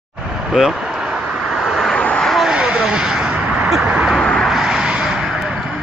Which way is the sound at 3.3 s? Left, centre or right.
Right.